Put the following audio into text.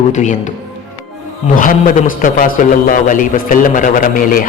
ಎಂದು. ಮುಹಮ್ಮದ್ ಮುಸ್ತಫಾ ಸಲ್ಲಲ್ಲಾಹು ಅಲೈಹಿ ವಸಲ್ಲಮರವರ ಮೇಲೆ.